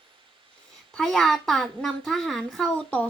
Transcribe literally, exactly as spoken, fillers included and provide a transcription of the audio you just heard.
พระยาตากนำทหารเข้าต่อ